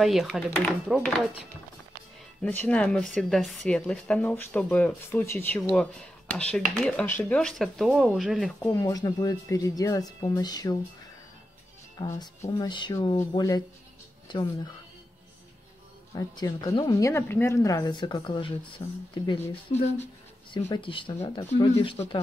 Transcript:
Поехали, будем пробовать. Начинаем мы всегда с светлых тонов, чтобы в случае чего ошибешься, то уже легко можно будет переделать с помощью более темных оттенков. Ну, мне, например, нравится, как ложится. Тебе, Лиз? Да. Симпатично, да? Так, вроде что-то.